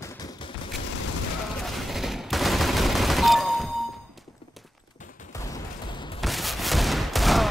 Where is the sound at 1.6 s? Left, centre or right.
Centre.